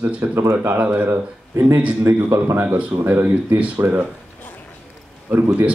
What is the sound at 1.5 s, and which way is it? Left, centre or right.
Speech, right.